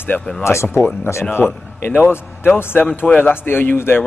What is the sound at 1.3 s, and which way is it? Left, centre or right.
Speech, left.